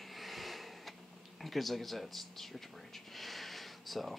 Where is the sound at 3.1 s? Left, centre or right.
Centre.